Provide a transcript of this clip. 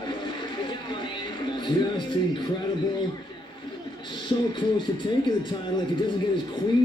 Just incredible. So close to taking the title if he doesn't get his queen.